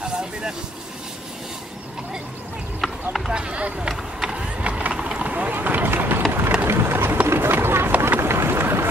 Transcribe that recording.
I'll be there. I'll be back in 1 minute.